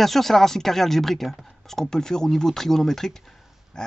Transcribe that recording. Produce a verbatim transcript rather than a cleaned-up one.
Bien sûr, c'est la racine carrée algébrique, hein, parce qu'on peut le faire au niveau trigonométrique.